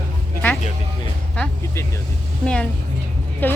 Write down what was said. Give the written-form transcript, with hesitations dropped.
ฮะ เดียวติดนี่ ฮะ พี่เต้นเดียวติ แมนเจ้า